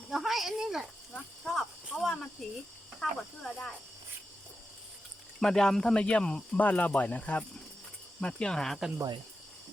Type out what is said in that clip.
เดี๋ยวให้อันนี้แหละ เนาะชอบ เพราะว่ามันสีเข้ากับเสื้อได้ มาดามท่านมาเยี่ยมบ้านเราบ่อยนะครับ มาเที่ยวหากันบ่อย